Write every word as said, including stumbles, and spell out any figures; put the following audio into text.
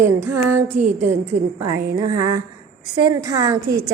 ส้นทางที่เดินขึ้นไปนะคะ เส้นทางที่จะ